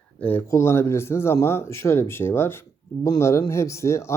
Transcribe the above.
Kullanabilirsiniz ama şöyle bir şey var. Bunların hepsi